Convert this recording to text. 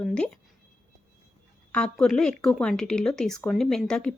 ఉంది. ఆకుకూరలు ఎక్కువ క్వాంటిటీలో తీసుకోండి. మెంతాకు.